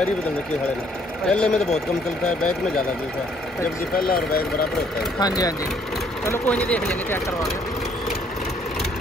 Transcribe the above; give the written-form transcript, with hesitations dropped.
बदल रखी है साले ने। पहले में तो बहुत कम चलता है, बैक में ज़्यादा चलता है, जबकि पहला और बैक बराबर होता है। हाँ जी हाँ जी, चलो कोई नहीं, देख लेंगे चेक करवा के।